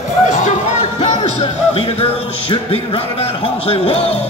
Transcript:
Mr. Mark Patterson. Meet a girl should be right about home. Say, whoa.